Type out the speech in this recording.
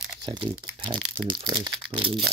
Second pack from the first Bowden.